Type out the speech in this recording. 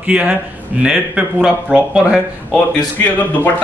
किया है, नेट पे पूरा प्रॉपर है। और इसकी अगर दुपट्टा